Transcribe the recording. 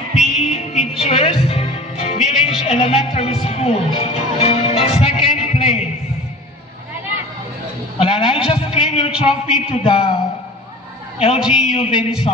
PE Teachers, Village Elementary School. Second place. Wala na, just claim your trophy to the LGU Vinzons.